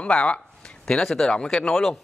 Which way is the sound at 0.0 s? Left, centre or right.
Left.